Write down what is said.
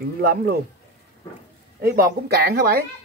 Dữ lắm luôn. Ê, bòn cũng cạn hả bảy?